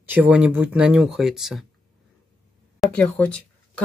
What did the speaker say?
Чего-нибудь нанюхается. Так я хоть.